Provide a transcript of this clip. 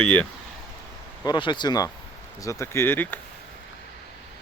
Є. Хороша ціна за такий рік.